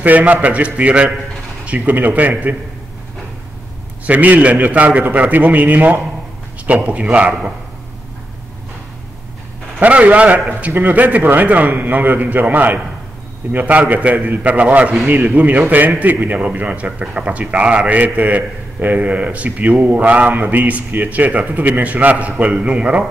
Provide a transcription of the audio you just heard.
Sistema per gestire 5.000 utenti? Se 1000 è il mio target operativo minimo, sto un pochino largo. Per arrivare a 5.000 utenti probabilmente non li raggiungerò mai. Il mio target è per lavorare sui 1000-2000 utenti, quindi avrò bisogno di certe capacità, rete, CPU, RAM, dischi, eccetera, tutto dimensionato su quel numero.